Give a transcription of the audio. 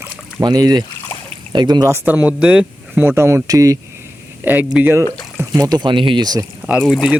মানে এই যে একদম রাস্তার মধ্যে মোটামুটি 1 বিঘার মতো পানি হয়ে গেছে। আর ওইদিকে।